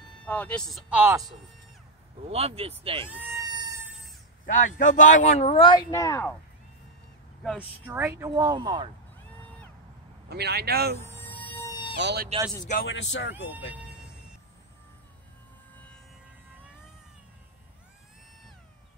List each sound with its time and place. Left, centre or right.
0.2 s speech: centre
2.2 s speech: right
3.1 s cat: centre
4.5 s a man's voice: left; by 6.3 s centre
7.4 s speech: centre
10.3 s speech: right
11.0 s music: centre
12.0 s speech: right
12.6 s speech: left